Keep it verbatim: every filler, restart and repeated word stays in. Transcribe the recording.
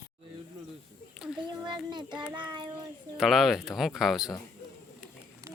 ભીમવરને તળાવ આવ્યો છું. તળાવે તો શું ખાવ છો?